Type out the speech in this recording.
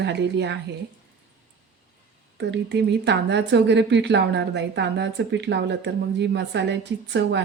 झालेली आहे. तर इथे मी तांदळाचं वगैरे पीठ लावणार नाही. तांदळाचं पीठ लावलं तर मग जी मसाल्याची चव आहे.